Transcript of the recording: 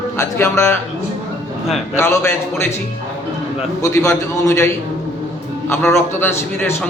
আজকে আমরা কালো ব্যাচ পড়েছি প্রতিবাদ অনুযায়ী। আমরা রক্তদান শিবিরের।